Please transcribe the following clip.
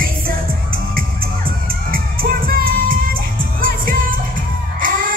Portland, let's go!